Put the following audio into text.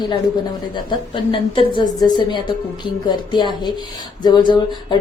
हे लाडू बनवले जातात. पण नंतर जसजसं मी आता कुकिंग करते आहे, जवळजवळ.